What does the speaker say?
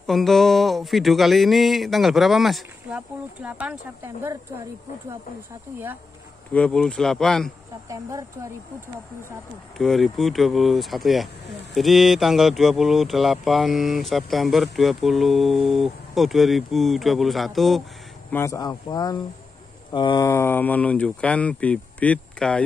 Untuk video kali ini tanggal berapa, Mas? 28 September 2021 ya. 28 September 2021. 2021 ya. Jadi tanggal 28 September 2021 Mas Afan menunjukkan bibit kayu.